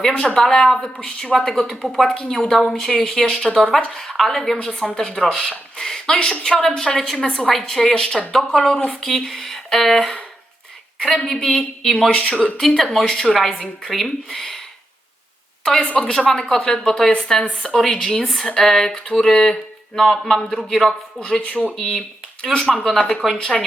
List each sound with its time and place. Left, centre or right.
0.0 s a man's voice: centre
1.4 s a man's voice: centre
2.5 s a man's voice: centre
3.8 s speech: left
4.2 s speech: centre
6.1 s speech: left
6.4 s a man's voice: centre
9.0 s speech: centre
11.2 s a man's voice: centre
12.1 s speech: left
12.5 s a man's voice: centre
15.6 s a man's voice: centre